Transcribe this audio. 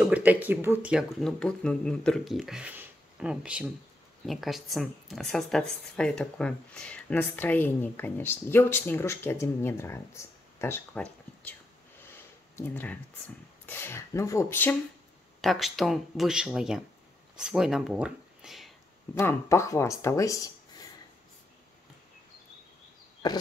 Говорит, такие будут? Я говорю, ну будут, ну другие. В общем, мне кажется, создаст свое такое настроение, конечно. Елочные игрушки один мне нравятся. Даже говорить ничего. Не нравится. Ну, в общем, так что вышила я свой набор. Вам похвасталась.